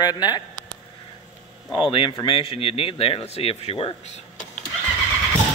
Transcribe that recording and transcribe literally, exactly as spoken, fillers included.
Redneck. All the information you'd need there. Let's see if she works.